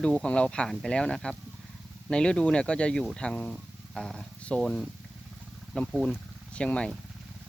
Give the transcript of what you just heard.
ดูของเราผ่านไปแล้วนะครับ ในฤดูเนี่ยก็จะอยู่ทาง โซน ลำพูนเชียงใหม่